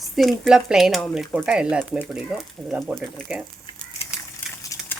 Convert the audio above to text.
சிம்பிளாக plain omelette போட்டால் எல்லாருக்குமே பிடிக்கும். அதுதான் போட்டுட்ருக்கேன்.